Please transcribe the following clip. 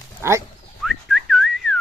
Ai.